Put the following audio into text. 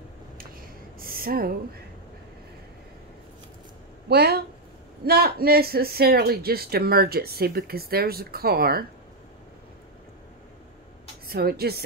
So, well, not necessarily just emergency because there's a car. So it just